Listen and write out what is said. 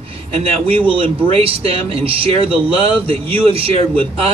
And that we will embrace them and share the love that you have shared with us.